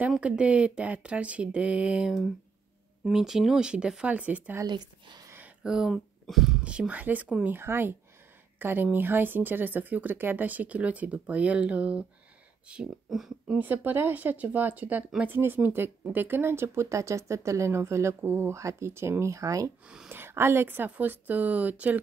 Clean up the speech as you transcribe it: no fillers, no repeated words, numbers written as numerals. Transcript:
Cât de teatral și de mincinos și de fals este Alex. Și mai ales cu Mihai, care Mihai, sincer să fiu, cred că i-a dat și chiloții după el. Și mi se părea așa ceva ciudat. Mai țineți minte, de când a început această telenovelă cu Hatice Mihai, Alex a fost cel